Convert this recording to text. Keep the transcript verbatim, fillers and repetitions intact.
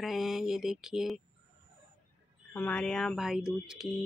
रहे हैं। ये देखिए हमारे यहाँ भाई दूज की।